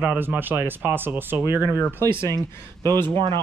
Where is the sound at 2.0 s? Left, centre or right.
Left.